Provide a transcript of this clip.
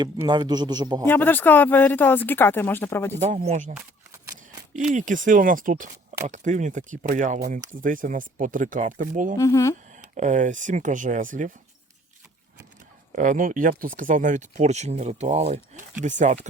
Навіть дуже-дуже багато. Я бы даже сказала, ритуал с Гекатой можно проводить. Да, можна. І які сили у нас тут активні, такі проявлені. Здається, у нас по три карти було. Угу. Сімка жезлів. Ну, я б тут сказав навіть порчені ритуали. Десятка.